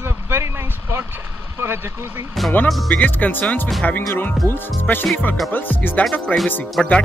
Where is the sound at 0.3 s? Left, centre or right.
Right.